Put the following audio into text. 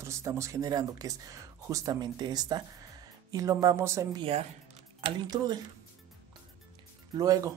Estamos generando, que es justamente esta, y lo vamos a enviar al intruder. Luego